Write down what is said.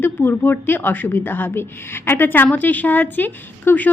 পুর ভরতে অসুবিধা হবে। একটা চামচের সাহায্যে খুব